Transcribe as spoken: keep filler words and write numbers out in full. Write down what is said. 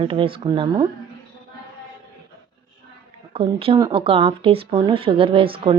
వేసుకుందాము. కొంచెం ఒక half tea spoon sugar వేసుకోండి.